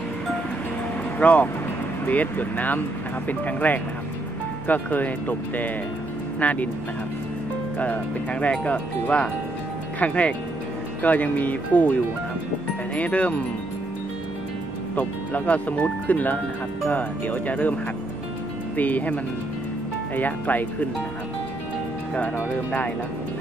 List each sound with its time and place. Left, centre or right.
1.2 s speech: centre
7.8 s speech: centre
15.0 s speech: left
18.8 s speech: left
20.2 s speech: left